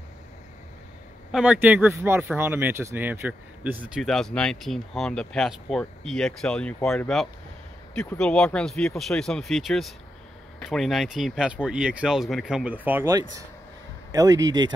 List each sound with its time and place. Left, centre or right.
1.3 s a man's voice: centre